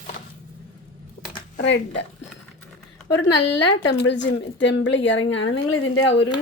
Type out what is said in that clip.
Red. ഒരു നല്ല temple earring ആണ്. നിങ്ങളിതിന്റെ ആ ഒരു